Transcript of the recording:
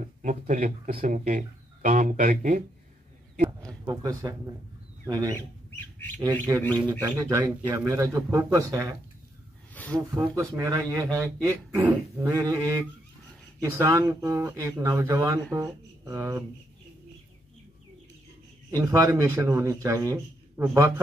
मुख्तलिफ किस्म के काम करके फोकस है। मैंने एक डेढ़ महीने पहले ज्वाइन किया। मेरा जो फोकस है, वो फोकस मेरा ये है कि मेरे एक किसान को, एक नौजवान को इंफॉर्मेशन होनी चाहिए, वो बाखबर।